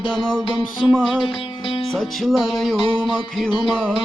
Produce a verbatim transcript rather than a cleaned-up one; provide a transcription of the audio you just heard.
Aldım sumak, saçları yumak yumak.